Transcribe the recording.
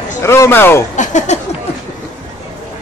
Romeo!